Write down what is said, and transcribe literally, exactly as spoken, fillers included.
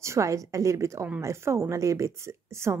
Tried a little bit on my phone, a little bit some.